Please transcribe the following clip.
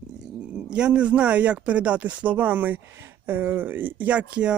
Я не знаю, як передати словами, як я.